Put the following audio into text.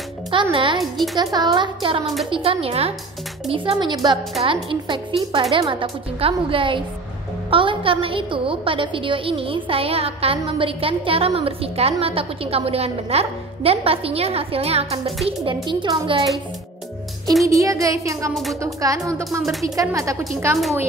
Karena jika salah cara membersihkannya, bisa menyebabkan infeksi pada mata kucing kamu guys. Oleh karena itu, pada video ini saya akan memberikan cara membersihkan mata kucing kamu dengan benar dan pastinya hasilnya akan bersih dan kinclong guys. Ini dia guys yang kamu butuhkan untuk membersihkan mata kucing kamu,